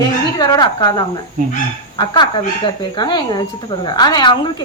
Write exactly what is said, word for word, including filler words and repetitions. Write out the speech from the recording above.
எங்க வீட்டுக்காரோட அக்கா தான் அவங்க. ம் ம். அக்கா அக்கா வீட்டுக்கார் போயிருக்காங்க, எங்க சித்தப்பா இருக்காங்க. ஆனா அவங்களுக்கு.